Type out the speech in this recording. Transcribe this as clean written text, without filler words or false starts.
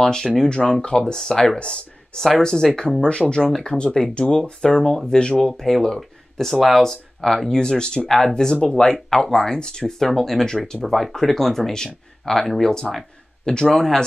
Launched a new drone called the Cyrus. Cyrus is a commercial drone that comes with a dual thermal visual payload. This allows users to add visible light outlines to thermal imagery to provide critical information in real time. The drone has